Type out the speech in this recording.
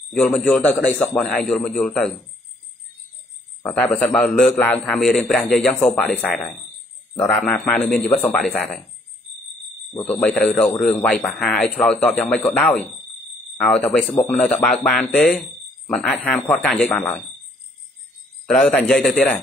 យល់មកយល់ទៅក្តីសុខរបស់អ្នកឯងយល់មកយល់ទៅប៉ុន្តែបើសិនបើលើកឡើងថាមេរៀនព្រះនិយាយយ៉ាងសូមបដិសេធហើយដរាបណាអាត្មានៅមានជីវិតសូមបដិសេធហើយបើទោះបីត្រូវរករឿងវាយប្រហារអីឆ្លើយតបយ៉ាងម៉េចក៏ដោយឲ្យតែ Facebook នៅតែបើកបានទេมันអាចហាមឃាត់ការនិយាយបានឡើយត្រូវតែនិយាយទៅទៀតហើយ។